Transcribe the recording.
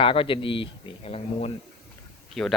าก็จะดีนี่กำลังม้วน เกี่ยว